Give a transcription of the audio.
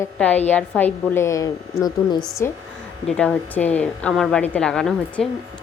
একটা air pipe বলে নতুন এসছে, যেটা হচ্ছে আমার বাড়িতে লাগানো হচ্ছে।